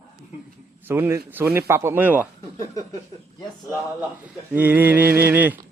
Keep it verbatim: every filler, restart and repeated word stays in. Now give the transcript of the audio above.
ศูนย์ศูนย์นี่ปรับกับมือบ่ Yes. นี่นี่นี่นี่นี่